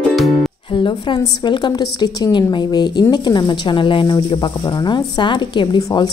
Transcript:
Hello friends, welcome to stitching in my way. இன்றைக்கி நம்ம சேனலில் என்ன வீடியோ பார்க்க போகிறோன்னா, சாரீக்கு எப்படி ஃபால்ஸ்